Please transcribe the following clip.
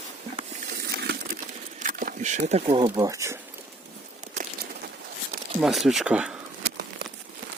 І ще такого бачу. Маслючка.